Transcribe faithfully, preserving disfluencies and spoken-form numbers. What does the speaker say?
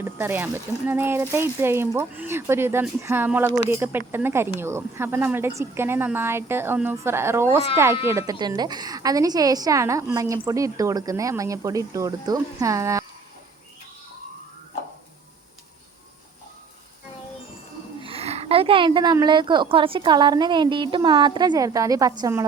എടുത്തറിയാൻ പറ്റും. നേരത്തെ ഇട്ട് കഴിയുമ്പോൾ ഒരുവിധം മുളക് പൊടിയൊക്കെ പെട്ടെന്ന് കരിഞ്ഞു പോകും. അപ്പം നമ്മളുടെ ചിക്കനെ നന്നായിട്ട് ഒന്ന് ഫ്ര റോസ്റ്റാക്കി എടുത്തിട്ടുണ്ട്. അതിന് ശേഷമാണ് മഞ്ഞൾപ്പൊടി ഇട്ട് കൊടുക്കുന്നത്. മഞ്ഞൾപ്പൊടി ഇട്ട് കൊടുത്തു. അത് കഴിഞ്ഞിട്ട് നമ്മൾ കുറച്ച് കളറിന് വേണ്ടിയിട്ട് മാത്രം ചേർത്താൽ മതി പച്ചമുളക്.